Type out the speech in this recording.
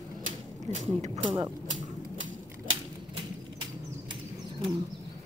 Just need to pull up some.